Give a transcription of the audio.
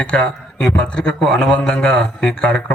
ఈ పత్రికకు అనుబంధంగా ఈ కార్యక్రమం.